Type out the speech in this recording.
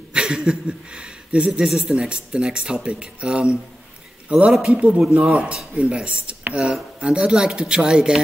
This is the next topic. A lot of people would not invest, and I'd like to try again.